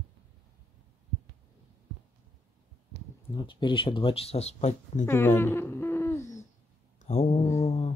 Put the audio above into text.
Ну, теперь еще 2 часа спать на диване. О.